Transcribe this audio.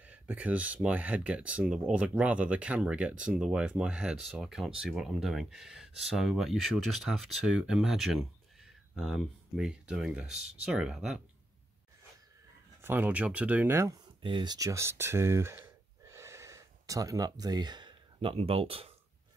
because my head gets in the, or rather the camera gets in the way of my head, so I can't see what I'm doing. So you shall just have to imagine me doing this. Sorry about that. Final job to do now is just to tighten up the nut and bolt.